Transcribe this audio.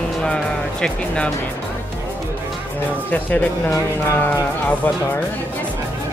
Check-in namin. Select ng avatar.